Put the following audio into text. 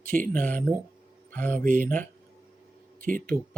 jinānubhāvena jitupaddavo.